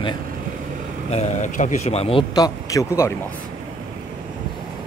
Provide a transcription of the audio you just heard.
ね、北九州まで戻った記憶があります。